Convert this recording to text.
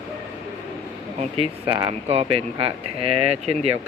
องค์ที่สามก็เป็นพระแท้เช่นเดียว